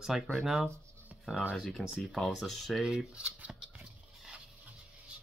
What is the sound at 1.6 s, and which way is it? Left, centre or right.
Speech, centre.